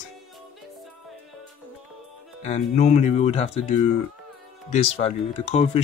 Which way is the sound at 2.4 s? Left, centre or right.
Centre.